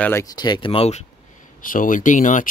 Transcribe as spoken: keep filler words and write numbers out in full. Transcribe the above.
I like to take them out. So we'll denotch.